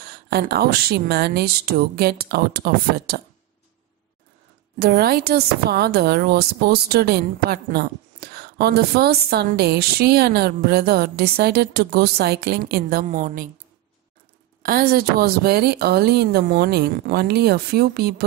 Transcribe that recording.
and how she managed to get out of it. The writer's father was posted in Patna. On the first Sunday, she and her brother decided to go cycling in the morning. As it was very early in the morning, only a few people